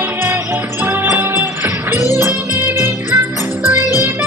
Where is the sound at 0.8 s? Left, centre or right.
Right.